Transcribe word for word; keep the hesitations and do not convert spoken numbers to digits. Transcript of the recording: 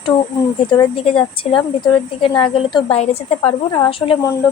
একটু ভেতরের দিকে যাচ্ছিলাম। ভেতরের দিকে না গেলে তো বাইরে যেতে পারবো না। আসলে মণ্ডপ।